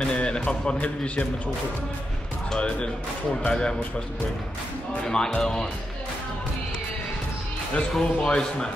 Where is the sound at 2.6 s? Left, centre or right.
Left.